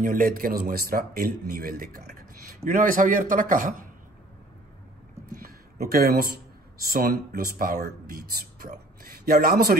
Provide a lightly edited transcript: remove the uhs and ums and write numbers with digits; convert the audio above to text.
LED que nos muestra el nivel de carga. Y una vez abierta la caja, lo que vemos son los Powerbeats Pro. Y hablábamos